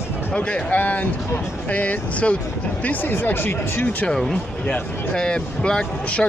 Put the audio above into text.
Okay, and so this is actually two-tone. Yeah. Black.